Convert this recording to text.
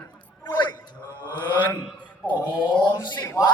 ด้วยเถินโอมสิวะ